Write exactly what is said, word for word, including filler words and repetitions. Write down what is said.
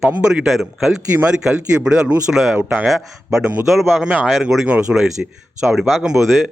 Bumper கிட்ட ஆயிரும். கல்கி மாதிரி கல்கி எப்படி தான் லூஸில் விட்டாங்க. பட் முதல் பாகமே ஆயிரம் கோடிக்கு மேலே வசூலாயிருச்சு. ஸோ அப்படி பார்க்கும்போது.